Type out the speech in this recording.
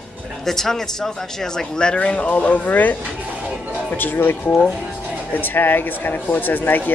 The tongue itself actually has like lettering all over it, which is really cool. The tag is kind of cool. It says Nike.